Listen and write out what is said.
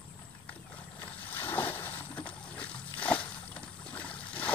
(no speech)